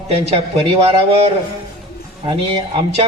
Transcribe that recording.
त्यांच्या परिवारावर आणि आमच्या.